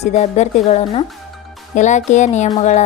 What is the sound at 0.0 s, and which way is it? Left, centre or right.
A woman's voice, centre.